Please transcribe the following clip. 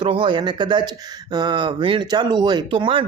હોય અને કદાચ વીણ ચાલુ હોય તો માંડ.